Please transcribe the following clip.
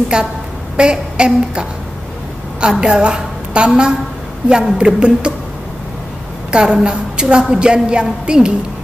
Disingkat PMK, adalah tanah yang berbentuk karena curah hujan yang tinggi.